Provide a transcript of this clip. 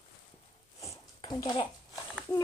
Come and get it.